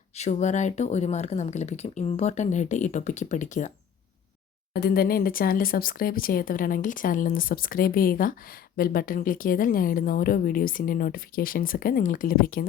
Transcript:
ഷുവറായിട്ട് ഒരു മാർക്ക് നമുക്ക് ലഭിക്കും. ഇമ്പോർട്ടന്റ് ആയിട്ട് ഈ ടോപ്പിക്ക് പഠിക്കുക. ആദ്യം തന്നെ എന്റെ ചാനൽ സബ്സ്ക്രൈബ് ചെയ്യാത്തവരാണെങ്കിൽ ചാനലൊന്ന് സബ്സ്ക്രൈബ് ചെയ്യുക. Bell button click ചെയ്താൽ ഞാൻ ഇടുന്ന ഓരോ വീഡിയോസിന്റെ നോട്ടിഫിക്കേഷൻസൊക്കെ നിങ്ങൾക്ക് ലഭിക്കുന്നു.